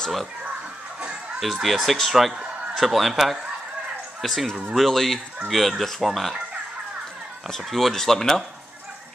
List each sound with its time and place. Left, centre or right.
1.4 s speech: centre
7.4 s speech: centre